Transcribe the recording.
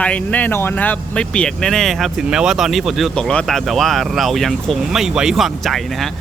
แน่นอนนะครับ ไม่เปียกแน่ๆครับ ถึงแม้ว่าตอนนี้ฝนจะหยุดตกแล้วก็ตามแต่ว่าเรายังคงไม่ไว้วางใจนะฮะ